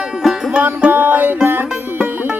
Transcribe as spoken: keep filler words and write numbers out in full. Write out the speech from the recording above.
মন বৈরাগী।